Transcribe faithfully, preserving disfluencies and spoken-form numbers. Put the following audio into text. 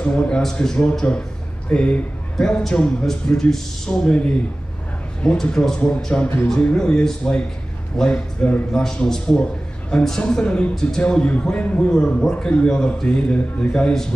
I want to ask is Roger, uh, Belgium has produced so many motocross world champions. It really is like, like their national sport. And something I need to tell you, when we were working the other day, the, the guys